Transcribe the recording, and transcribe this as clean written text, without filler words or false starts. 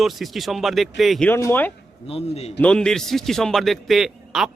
সৃষ্টি সম্ভার দেখতে হিরণময় নন্দীর সৃষ্টি সম্ভার দেখতে।